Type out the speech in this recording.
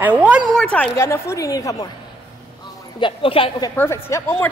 And one more time. You got enough food or you need a couple more? You got, okay, perfect. Yep, one more.